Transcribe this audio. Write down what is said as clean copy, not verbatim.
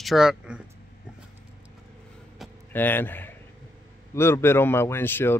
Truck, and a little bit on my windshield.